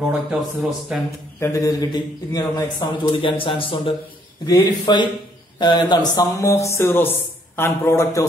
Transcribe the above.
Product of zeros 10, രണ്ട് രീതിയിൽ കിട്ടി. ഇങ്ങനെയുള്ള എക്സാം ചോദിക്കാൻ ചാൻസ് ഉണ്ട്. വെരിഫൈ എന്താണ് sum of zeros and product of.